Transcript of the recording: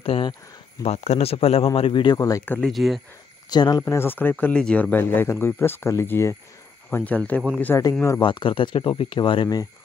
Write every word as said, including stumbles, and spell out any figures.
हैं। बात करने से पहले आप हमारी वीडियो को लाइक कर लीजिए, चैनल पर सब्सक्राइब कर लीजिए और बेल के आइकन को भी प्रेस कर लीजिए। अपन चलते हैं फ़ोन की सेटिंग में और बात करते हैं आज के टॉपिक के बारे में।